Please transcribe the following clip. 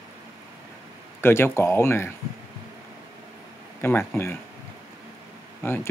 Cơ chéo cổ nè, cái mặt nè. Đó.